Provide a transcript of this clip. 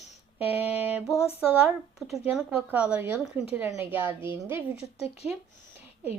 Bu hastalar bu tür yanık vakaları yanık ünitelerine geldiğinde vücuttaki